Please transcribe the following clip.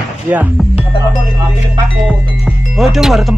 Iya. Kata paku. Oh, itu nggak ada tempat.